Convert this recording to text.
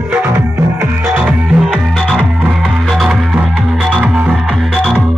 (no speech)